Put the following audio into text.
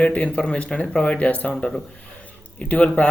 Information అనేది provide చేస్తూ ఉంటారు. ఇటీవల.